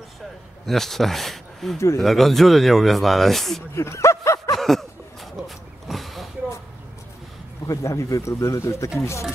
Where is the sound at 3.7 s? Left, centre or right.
Left.